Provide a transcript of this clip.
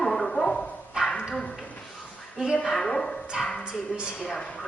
모르고 남도 모르는 거. 이게 바로 잠재의식이라고.